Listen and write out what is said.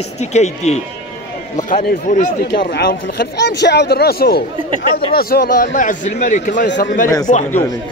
كيدي لقاني الفوريستي كان رعاهم في الخلف، امشي عاود راسو، عاود راسو. الله يعز الملك، الله ينصر الملك بوحدو.